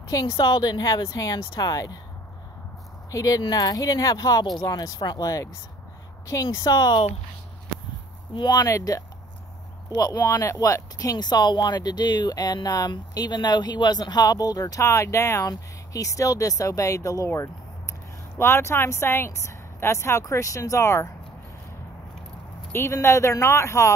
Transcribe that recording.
King Saul didn't have his hands tied. He didn't have hobbles on his front legs. King Saul wanted what King Saul wanted to do, and even though he wasn't hobbled or tied down, he still disobeyed the Lord. A lot of times, saints, that's how Christians are. Even though they're not hobbled,